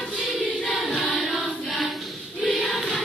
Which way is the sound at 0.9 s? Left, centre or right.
Left.